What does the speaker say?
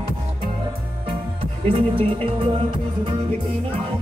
Is it the end or is it the beginning?